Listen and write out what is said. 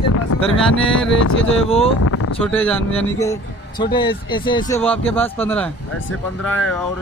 दरमियाने range के जो है वो छोटे जानवर, यानी कि छोटे ऐसे ऐसे वो आपके पास 15 हैं। ऐसे 15 है और।